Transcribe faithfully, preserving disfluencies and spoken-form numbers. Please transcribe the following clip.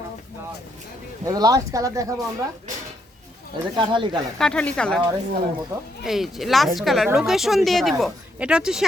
এই যে last colour দেখাবো আমরা, এই যে Kathali colour. Kathali colour. Orange colour মতো। এই যে last colour, location দিয়ে দিব। এটা হচ্ছে।